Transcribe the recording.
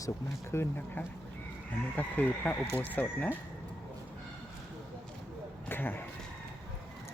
สุขมากขึ้นนะคะ อันนี้ก็คือพระอุโบสถนะ ค่ะ